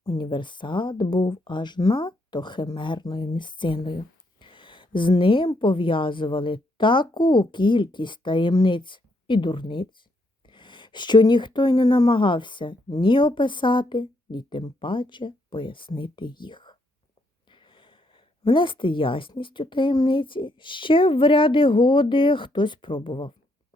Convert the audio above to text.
Універсад був аж надто химерною місциною. З ним пов'язували таку кількість таємниць і дурниць, що ніхто й не намагався ні описати, ні тим паче пояснити їх. Внести ясність у таємниці ще в ряди годи хтось пробував.